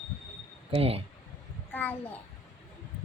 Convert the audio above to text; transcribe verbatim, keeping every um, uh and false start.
કઈ? કાલે.